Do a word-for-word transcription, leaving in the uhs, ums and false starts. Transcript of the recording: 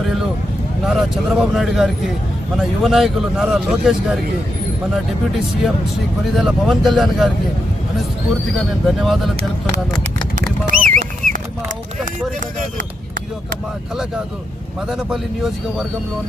వర్యులు నారా చంద్రబాబు నాయుడు గారికి, మన యువ నాయకులు నారా లోకేష్ గారికి, మన డిప్యూటీ సీఎం శ్రీ కొనిదెల పవన్ కళ్యాణ్ గారికి మనస్ఫూర్తిగా నేను ధన్యవాదాలు తెలుపుతున్నాను. ఇది మా ఒక్క ఇది మా ఒక్క కోరిక కాదు, ఇది ఒక మా కల కాదు. మదనపల్లి నియోజకవర్గంలో ఉన్న.